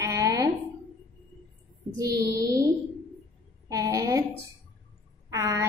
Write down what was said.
F G H I.